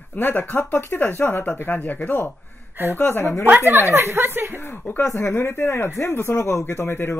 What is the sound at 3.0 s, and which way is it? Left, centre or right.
Speech, left.